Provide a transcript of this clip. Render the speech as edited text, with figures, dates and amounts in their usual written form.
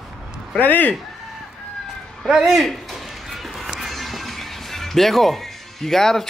Freddy! Freddy! Viejo, you gotta.